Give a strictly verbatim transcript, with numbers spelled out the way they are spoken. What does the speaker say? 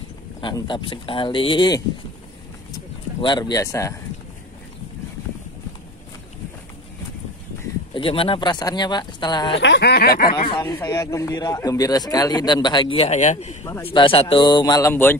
Mantap sekali. Luar biasa. Bagaimana perasaannya Pak setelah dapat? Perasaan saya gembira. Gembira sekali dan bahagia ya. Setelah satu malam boncos.